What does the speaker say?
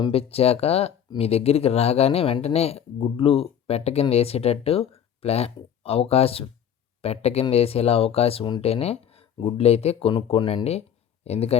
పంపించాక మీ దగ్గరికి రాగానే వెంటనే గుడ్లు పెట్ట కింద వేసేటట్టు అవకాశం, పెట్ట కింద వేసేలా అవకాశం ఉంటేనే గుడ్లు అయితే కొనుక్కోండి. ఎందుకంటే.